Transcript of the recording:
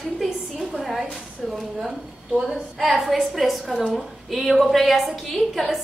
R$ 35, se eu não me engano, todas. É, foi esse preço cada uma. E eu comprei essa aqui, que ela é